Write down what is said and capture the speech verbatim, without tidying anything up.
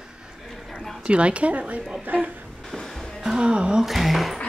Do you like it? That light bulb died. Oh, okay.